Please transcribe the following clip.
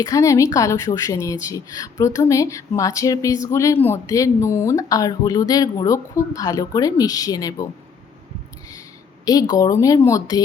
এখানে আমি কালো সর্ষে নিয়েছি। প্রথমে মাছের পিসগুলির মধ্যে নুন আর হলুদের গুঁড়ো খুব ভালো করে মিশিয়ে নেব। এই গরমের মধ্যে।